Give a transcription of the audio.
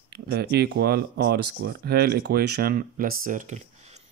equal r square. هاي ال equation لل circle.